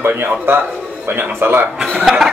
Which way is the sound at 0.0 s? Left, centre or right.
Right.